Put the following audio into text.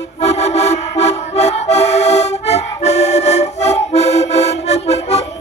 (no speech)